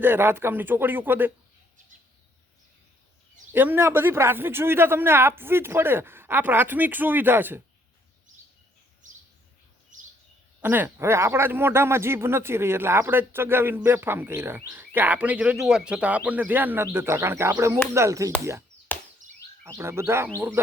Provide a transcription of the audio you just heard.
જાય, રાતકામની ચોકડીઓ ખોદે. એમને આ બધી પ્રાથમિક સુવિધા તમને આપવી જ પડે. આ પ્રાથમિક સુવિધા છે. અને હવે આપણા જ મોઢામાં જીભ નથી રહી, એટલે આપણે જ ચગાવીને બેફામ કર્યા કે આપણી જ રજૂઆત છતાં આપણને ધ્યાન નથી દેતા, કારણ કે આપણે મુર્દાલ થઈ ગયા. આપણે બધા મુર્દા.